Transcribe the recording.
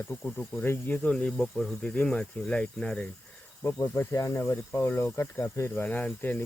ટૂંકું ટૂંકું રહી ગયું હતું ને એ બપોર સુધી રીમા થયું, લાઇટ ના રહી. બપોર પછી આને વળી પવલો કટકા ફેરવાના અને તેની.